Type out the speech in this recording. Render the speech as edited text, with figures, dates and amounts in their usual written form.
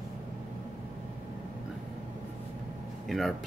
In our